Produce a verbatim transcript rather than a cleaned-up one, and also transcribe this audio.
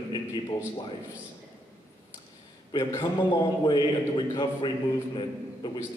In people's lives. We have come a long way in the recovery movement, but we still